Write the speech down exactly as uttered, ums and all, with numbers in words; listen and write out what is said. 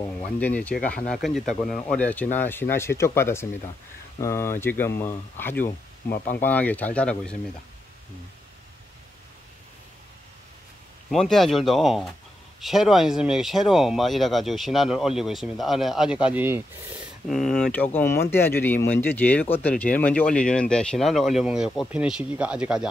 완전히 제가 하나 건졌다고는 올해 진화, 신화 세쪽 받았습니다. 어, 지금 뭐 아주 뭐 빵빵하게 잘 자라고 있습니다. 음. 몬테아줄도 새로 안 있으면 새로 뭐 이래가지고 신화를 올리고 있습니다. 아직까지 음, 조금 몬테아줄이 먼저 제일 꽃들을 제일 먼저 올려주는데 신화를 올려보면 꽃 피는 시기가 아직까지.